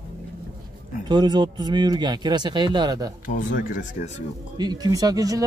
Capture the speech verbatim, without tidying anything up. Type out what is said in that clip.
to'rt yuz o'ttiz ming yurgan. Краска qayerlarida? Toza, краска si yo'q. ikki ming sakkizinchi yilda.